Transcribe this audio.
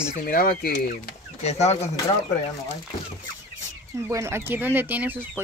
Se miraba que estaba el concentrado, pero ya no hay. Bueno, aquí es donde tiene sus pollitos.